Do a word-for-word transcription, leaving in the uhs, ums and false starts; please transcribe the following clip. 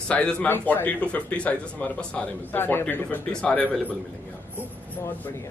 Sizes ma'am forty to fifty sizes हमारे पास सारे मिलते हैं, forty two fifty सारे अवेलेबल मिलेंगे आपको। बहुत बढ़िया।